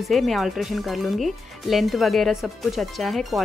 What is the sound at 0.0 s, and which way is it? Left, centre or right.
Speech, centre.